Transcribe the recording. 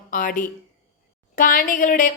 ആടി. കാണികളുടെ.